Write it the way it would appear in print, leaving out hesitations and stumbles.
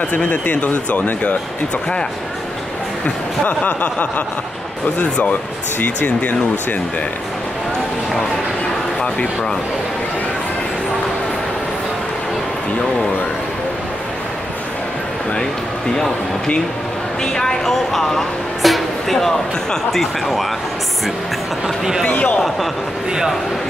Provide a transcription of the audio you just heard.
那这边的店都是走那个，你走开啊！都是走旗舰店路线的。哦，Bobbi Brown、Dior，来，迪奥怎么拼？ DIOR， Dior。 DIOR 死。 Dior Dior。